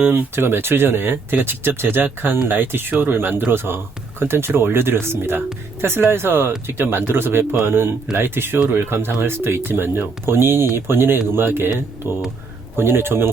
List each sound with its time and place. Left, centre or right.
0.0 s speech: right